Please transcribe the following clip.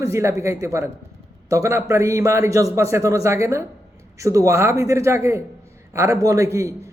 জিলাপি খাইতে পারেন, তখন আপনার ইমানি জজবা চেতনা জাগে না? শুধু ওয়াহাবিদের জাগে। আরে বলে কি,